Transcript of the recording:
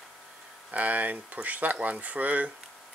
And push that one through.